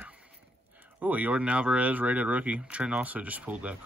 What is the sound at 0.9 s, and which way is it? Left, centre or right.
Speech, centre.